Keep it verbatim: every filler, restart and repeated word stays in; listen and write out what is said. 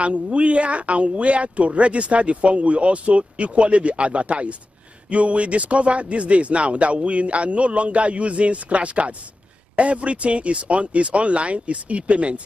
And where and where to register the form will also equally be advertised. You will discover these days now that we are no longer using scratch cards. Everything is on is online, is e-payment.